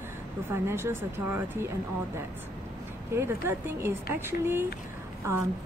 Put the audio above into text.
to financial security and all that. Okay, the third thing is actually